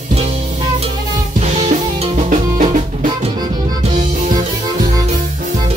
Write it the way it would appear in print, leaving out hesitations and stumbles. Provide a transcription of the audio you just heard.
(no speech)